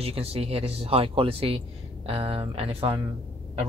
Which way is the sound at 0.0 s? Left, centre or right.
Right.